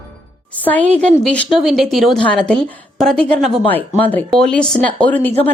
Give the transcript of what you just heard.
സൈനികൻ വിഷ്ണുവിന്റെ തിരോധാനത്തിൽ പ്രതികരണവുമായി മന്ത്രി. പോലീസിന് ഒരു നിഗമന.